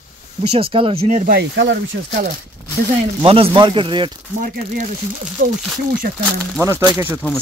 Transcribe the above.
وٕچھ حظ کلر جُنید بھائی، کلر وٕچھ حظ، کلر ڈِزاین۔ وَن حظ market rate. Market rate حظ چھِ 2200، 2300 کٕنان۔ وَن حظ تۄہہِ کیٛاہ چھُو تھوٚمُت؟